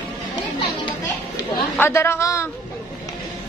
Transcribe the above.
Ah, dara ah.